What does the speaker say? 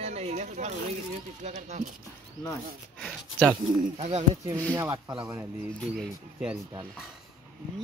चल। अबे हमें चिमनिया वाट पाला बना ली 2 4 ईटा।